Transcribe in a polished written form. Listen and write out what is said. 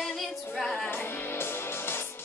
And it's right.